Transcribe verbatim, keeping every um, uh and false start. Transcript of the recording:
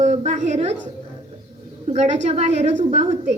बाहेरच गडाच्या बाहेरच उभा होते.